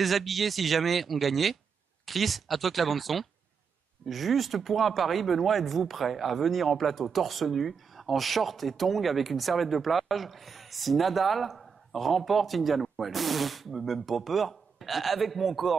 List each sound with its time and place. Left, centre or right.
0.0 s speech: centre